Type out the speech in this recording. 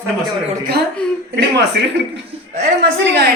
കൊടുക്കാം. Muscle. Muscle.